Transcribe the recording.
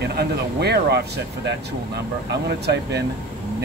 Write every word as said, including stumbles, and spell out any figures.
And under the wear offset for that tool number, I'm gonna type in